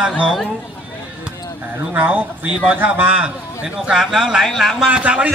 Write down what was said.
ของ ลุงเหงาฟรีบอลเข้ามาเป็นโอกาสแล้วไหลหลังมาจากวันที่